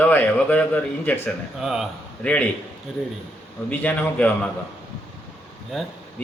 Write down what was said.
દવાએ, વગર વગર ઇન્જેક્શને? હા. રેડી? રેડી. બીજાને શું કહેવા માંગો? હે?